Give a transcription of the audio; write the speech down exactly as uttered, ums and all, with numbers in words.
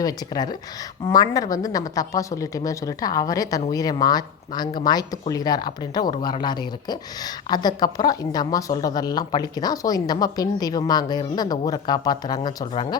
வச்சுக்கிறாரு. மன்னர் வந்து நம்ம தப்பாக சொல்லிட்டோமேன்னு சொல்லிட்டு அவரே தன் உயிரை மா அங்கே மாய்த்து கொள்கிறார் அப்படின்ற ஒரு வரலாறு இருக்குது. அதுக்கப்புறம் இந்த அம்மா சொல்கிறதெல்லாம் பலிக்குதான். ஸோ இந்த அம்மா பெண் தெய்வமாக அங்கே இருந்து அந்த ஊரை காப்பாற்றுறாங்கன்னு சொல்கிறாங்க.